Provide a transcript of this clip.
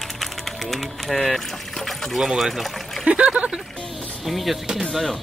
곰태 누가 먹어야 했나? 이미지에 스킨을 따요.